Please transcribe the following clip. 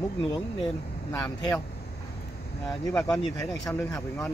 Múc nuống nên làm theo. Như bà con nhìn thấy đằng sau lưng Hà Bùi Ngon.